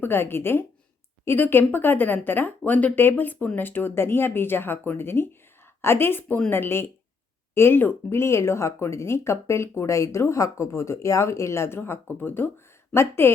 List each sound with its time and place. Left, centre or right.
0.0 s speech: left